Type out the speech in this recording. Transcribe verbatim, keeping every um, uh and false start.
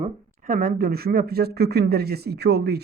Hemen dönüşüm yapacağız. Kökün derecesi iki olduğu için.